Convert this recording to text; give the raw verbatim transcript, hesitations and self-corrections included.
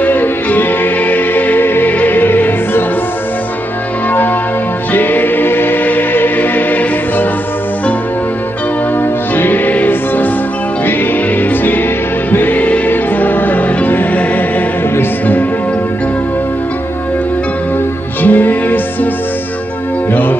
Jesus, Jesus, Jesus, vi tillber dig. Lyssna. Jesus, jag.